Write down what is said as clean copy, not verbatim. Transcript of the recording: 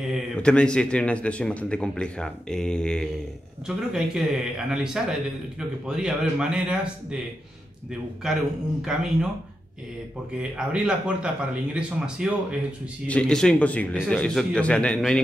Usted me dice que estoy en una situación bastante compleja. Yo creo que hay que analizar, creo que podría haber maneras de buscar un camino, porque abrir la puerta para el ingreso masivo es el suicidio. Sí, eso es imposible. O sea, no hay.